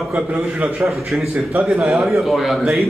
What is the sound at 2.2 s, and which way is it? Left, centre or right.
Speech, centre.